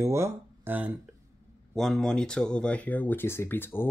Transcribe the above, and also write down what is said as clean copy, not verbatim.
Newer, and one monitor over here which is a bit old.